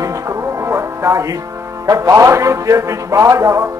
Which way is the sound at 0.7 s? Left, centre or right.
Right.